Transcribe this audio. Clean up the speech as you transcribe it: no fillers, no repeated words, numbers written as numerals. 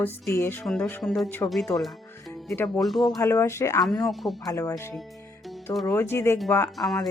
দিয়ে সুন্দর সুন্দর ছবি তোলা, যেটা বল্টুও ভালোবাসে, আমিও খুব ভালোবাসি। তো রোজই দেখবা আমাদের।